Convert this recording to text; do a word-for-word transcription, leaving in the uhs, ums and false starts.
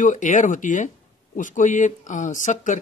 जो एयर होती है उसको ये सक कर।